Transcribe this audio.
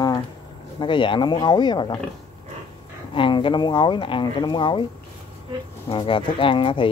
Nó cái dạng nó muốn ói á bà con. Ăn cái nó muốn ói, nó ăn cái nó muốn ói. Mà thức ăn thì.